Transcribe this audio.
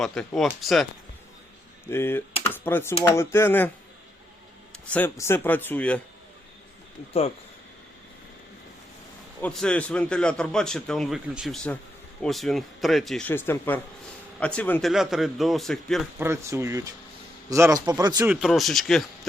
О, все. І спрацювали тени. Все працює. Так. Оцей ось вентилятор, бачите, він виключився. Ось він, третій, 6 ампер. А ці вентилятори до сих пір працюють. Зараз попрацюють трошечки.